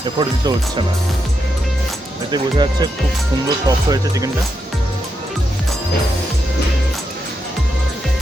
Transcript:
Effort দিতে হচ্ছে না। এতে বোঝা যাচ্ছে খুব সুন্দর সফট হয়েছে চিকেনটা।